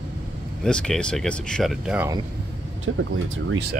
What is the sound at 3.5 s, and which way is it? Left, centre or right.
Speech, right.